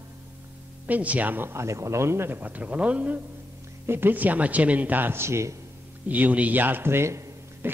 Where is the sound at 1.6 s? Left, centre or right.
Right.